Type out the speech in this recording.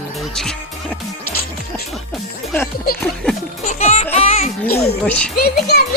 Nereye çık? Yürüyün baş.